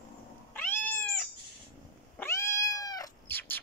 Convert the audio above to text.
(no speech)